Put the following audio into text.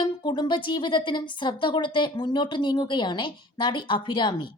കുടുംബജീവിതത്തിനും ശ്രദ്ധ കൊടുത്ത് മുന്നോട്ട് നീങ്ങുകയാണ് നടി അഭിരാമി.